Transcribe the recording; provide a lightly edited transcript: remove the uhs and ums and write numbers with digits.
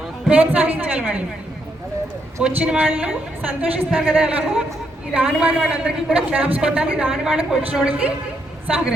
ప్రోత్సహించాలి వాళ్ళు. వచ్చిన వాళ్ళు సంతోషిస్తారు కదా ఎలాగో. ఈ రాని వాళ్ళందరికీ కూడా క్లాప్స్ కొట్టాలి. రాని వాళ్ళకి వచ్చిన వాళ్ళకి సహకరించాలి.